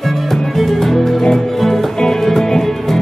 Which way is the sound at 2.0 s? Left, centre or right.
Left.